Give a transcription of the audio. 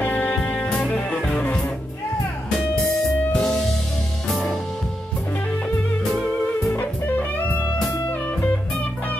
(no speech)